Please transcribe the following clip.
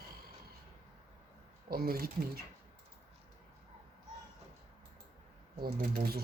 Oğlum bu gitmiyor. Oğlum bu bozuk.